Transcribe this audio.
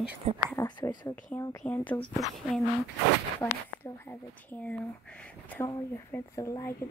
The password so Cam can't delete the channel, so I still have the channel. Tell all your friends to like and